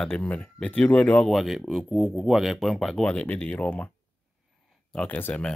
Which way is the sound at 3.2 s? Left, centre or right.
Left.